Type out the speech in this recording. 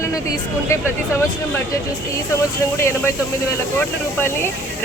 తీసుకుంటే ప్రతి సంవత్సరం బడ్జెట్ చూస్తే ఈ సంవత్సరం కూడా 89,000 కోట్ల రూపాయలని.